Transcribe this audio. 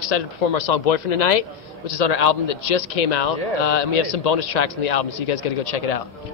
Excited to perform our song Boyfriend tonight, which is on our album that just came out, and we have some bonus tracks on the album, so you guys got to go check it out.